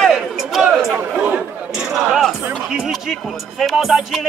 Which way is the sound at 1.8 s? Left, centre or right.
Centre.